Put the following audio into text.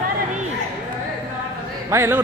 Mai, lu.